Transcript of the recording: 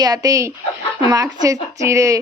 হাতেই মাখছে চিড়ে।